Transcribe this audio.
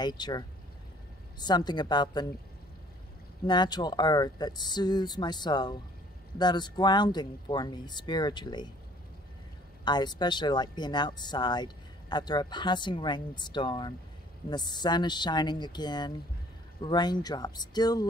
Nature. Something about the natural earth that soothes my soul, that is grounding for me spiritually. I especially like being outside after a passing rainstorm and the sun is shining again, raindrops still.